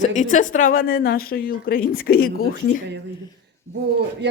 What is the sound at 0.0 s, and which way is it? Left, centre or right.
A woman's voice, left.